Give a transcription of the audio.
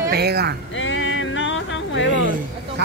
Pega. No, son juegos.